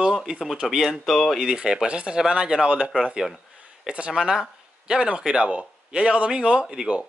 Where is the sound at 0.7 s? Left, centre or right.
Centre.